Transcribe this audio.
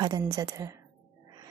받은 자들.